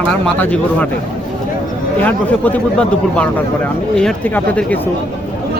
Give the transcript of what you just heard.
থানার মাতাজি গরুহাটে। এই হাট বসে প্রতি বুধবার দুপুর 12টার পরে। আমি এই হাট থেকে আপনাদের কিছু